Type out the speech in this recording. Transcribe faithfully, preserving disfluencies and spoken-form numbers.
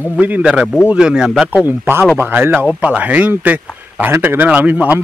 Un meeting de repudio, ni andar con un palo para caer la golpe a la gente, la gente que tiene la misma hambre.